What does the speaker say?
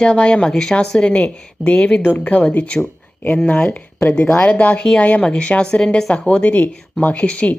രാജാവായ മഹിഷാസുരനെ ദേവി ദുർഗ വധിച്ചു. എന്നാൽ പ്രതികാരദാഹിയായ മഹിഷാസുരന്റെ സഹോദരി മഹിഷി